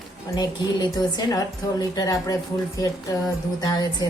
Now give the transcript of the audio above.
અને ઘી લીધું છે ને અડધો લીટર આપણે ફૂલ ફેટ દૂધ આવે છે.